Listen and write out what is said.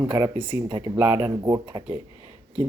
খারাপি সিন থাকে, blood and গোর থাকে। কিন্তু।